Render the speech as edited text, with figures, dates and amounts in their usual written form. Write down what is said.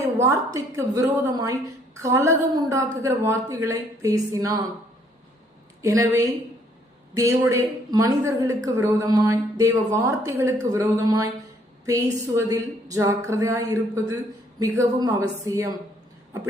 வார்த்தைக்கு விரோதமாய் கலகம் உண்டாக்குகிற வார்த்தைகளை பேசினான். எனவே தேவனுடைய மனிதர்களுக்கு விரோதமாய், தேவ வார்த்தைகளுக்கு விரோதமாய் பேசுவதில் ஜாக்கிரதையாய் இருப்பது மிகவும் அவசியம். அப்படி.